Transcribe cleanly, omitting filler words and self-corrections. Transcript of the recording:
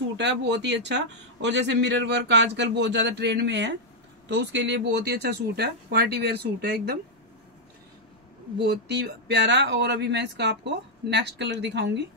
Suit है बहुत ही अच्छा, और जैसे मिरर वर्क आजकल बहुत ज्यादा ट्रेंड में है तो उसके लिए बहुत ही अच्छा सूट है, party wear suit है एकदम बहुत ही प्यारा। और अभी मैं इसका आपको नेक्स्ट कलर दिखाऊंगी।